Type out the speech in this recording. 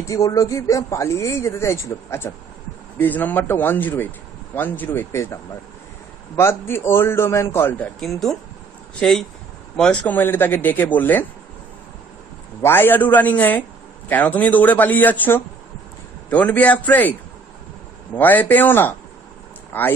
মেয়েটি করলো কি, পালিয়েই যেতে চাইছিল। আচ্ছা, পেজ নাম্বারটা 108, 108 page number. But the old woman called her, কিন্তু সেই বয়স্ক মহিলাটি তাকে ডেকে বললেন, "Why are you running away?" কেন তুমি দৌড়ে পালিয়ে যাচ্ছ? "Don't be afraid," ভয় পেও না। আই